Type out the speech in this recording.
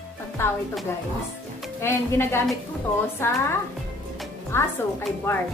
Pantao ito, guys. And ginagamit ko to sa aso kay Bart.